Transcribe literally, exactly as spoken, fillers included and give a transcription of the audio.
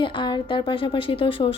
আর তার পাশাপাশি তো।